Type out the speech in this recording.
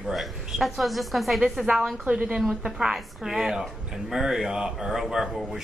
Breakfast. That's what I was just going to say. This is all included in with the price, correct? Yeah, and Marriott, or over where we